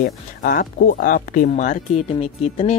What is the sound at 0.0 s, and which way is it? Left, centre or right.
Speech, left.